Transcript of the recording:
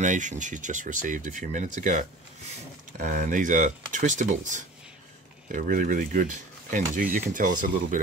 Donation she's just received a few minutes ago. And these are Twistables. They're really, really good pens. You can tell us a little bit